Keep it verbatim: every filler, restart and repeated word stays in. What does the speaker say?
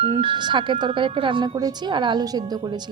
শাকের তরকারি একটা রান্না করেছি আর আলু সেদ্ধ করেছি।